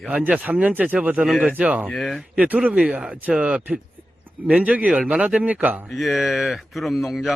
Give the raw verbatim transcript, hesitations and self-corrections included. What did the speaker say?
아, 이제 삼 년째 접어드는 예, 거죠? 예. 예, 두릅이, 아, 저, 피- 면적이 얼마나 됩니까? 이게 두릅 농장.